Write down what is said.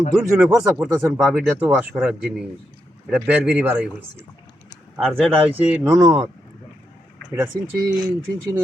দুজনে প্রস্তাব করতেছেন, বাবিটা তো ওয়াশ করার জিনিস, এটা বেরবেরি বাড়াই হয়েছে। আর যেটা হয়েছে ননদ, এটা চিনচিন চিনচিন।